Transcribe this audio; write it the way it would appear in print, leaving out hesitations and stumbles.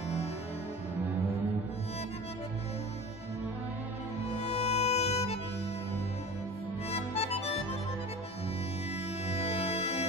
(no speech)